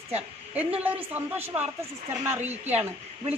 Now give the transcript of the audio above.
Sister എന്നുള്ള ഒരു സന്തോഷ വാർത്ത സിസ്റ്ററിനെ അറിയിക്കുകയാണ്.